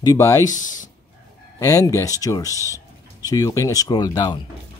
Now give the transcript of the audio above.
Device, and gestures. So you can scroll down.